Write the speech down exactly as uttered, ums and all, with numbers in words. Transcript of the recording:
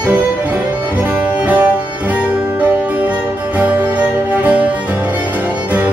(no speech)